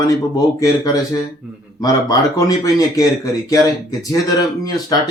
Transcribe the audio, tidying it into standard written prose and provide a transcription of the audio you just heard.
પણ બહુ કેર કરે છે. મારા બાળકોની પણ એને કેર કરી. ક્યારે કે જે દરમિયાન સ્ટાર્ટિંગ.